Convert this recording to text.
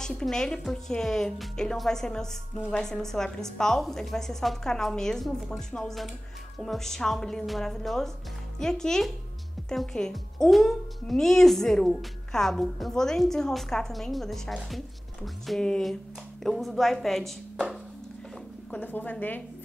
Chip nele, porque ele não vai ser meu celular principal, ele vai ser só do canal mesmo. Vou continuar usando o meu Xiaomi lindo, maravilhoso. E aqui tem o quê? Um mísero cabo. Eu não vou nem desenroscar também, vou deixar aqui, porque eu uso do iPad. Quando eu for vender,